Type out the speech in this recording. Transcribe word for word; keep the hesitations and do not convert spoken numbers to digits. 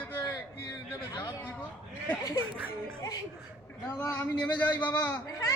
কি নেমে ঝাঁপ দিব। বাবা, আমি নেমে যাই বাবা।